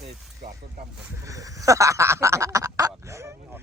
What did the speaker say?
จอดรถดำผมก็ต้อง